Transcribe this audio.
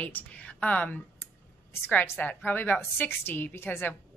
Scratch that, probably about 60 because of